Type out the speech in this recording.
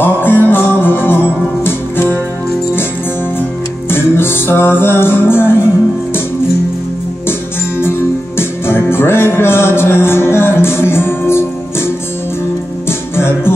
Walking all alone in the southern rain, like graveyards and battlefields.